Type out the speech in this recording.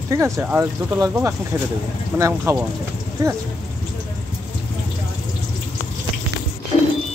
ঠিক আছে? আর দুটো ললিপপ এখন খেতে দেবো, মানে এখন খাবো আমি, ঠিক আছে?